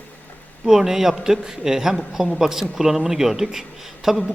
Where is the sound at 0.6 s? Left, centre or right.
Centre.